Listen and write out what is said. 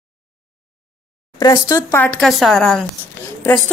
प्रस्तुत पाठ का सारांश। प्रस्तुत।